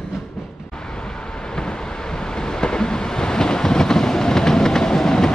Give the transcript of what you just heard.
(no speech)